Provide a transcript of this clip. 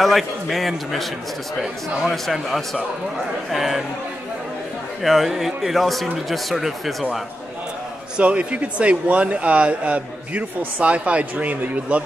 I like manned missions to space. I want to send us up more, and it all seemed to just sort of fizzle out. So if you could say one beautiful sci-fi dream that you would love